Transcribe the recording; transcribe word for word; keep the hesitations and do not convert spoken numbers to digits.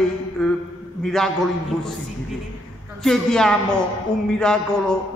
Eh, miracoli impossibili. Impossibili. Chiediamo un miracolo.